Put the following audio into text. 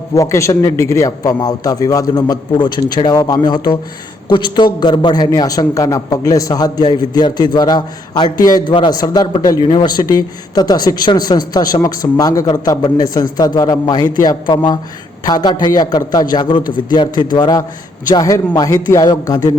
વોકેશનની degree આપવામાં આવતા વિવાદનો મધપૂડો છંછેડાવા પામ્યો હતો. કુછ તો ગરબડ હૈની આશંકાના પગલે સહાધ્યાયી વિદ્યાર્થી દ્વારા આરટીઆઈ દ્વારા સરદાર પટેલ યુનિવર્સિટી તથા શિક્ષણ સંસ્થા સમક્ષ માંગ કરતા બંને સંસ્થા દ્વારા માહિતી આપવામાં ઠાગાઠૈયા કરતા જાગૃત વિદ્યાર્થી દ્વારા જાહેર માહિતી આયોગ ગાંધીનગર.